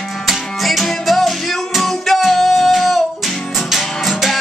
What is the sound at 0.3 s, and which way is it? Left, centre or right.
Music, centre.